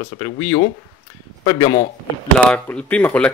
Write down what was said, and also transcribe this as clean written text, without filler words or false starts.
Questo per Wii U. Poi abbiamo la prima.